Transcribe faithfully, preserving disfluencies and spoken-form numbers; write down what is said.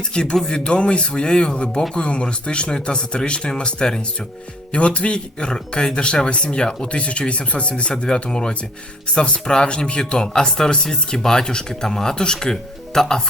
Був відомий своєю глибокою гумористичною та сатиричною майстерністю. Його твір «Кайдашева сім'я» у тисяча вісімсот сімдесят дев'ятому році став справжнім хітом, а «Старосвітські батюшки та матушки» та